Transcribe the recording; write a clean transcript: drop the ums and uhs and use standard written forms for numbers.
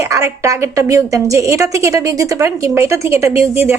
আরেকটা আগেরটা বিয়োগ দেন, যে এটা থেকে এটা বিয়োগ দিতে পারেন কিংবা এটা থেকে এটা বিয়োগ দিয়ে।